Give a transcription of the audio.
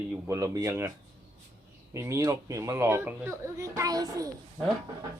อยู่บนระเบียงอะ ไม่มีหรอกเนี่ยมาหลอกกันเลย ดูไกลๆสิ ฮะ